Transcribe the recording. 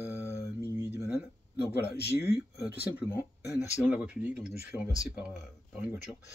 Minuit des bananes. Donc voilà, j'ai eu tout simplement un accident de la voie publique, donc je me suis fait renverser par une voiture.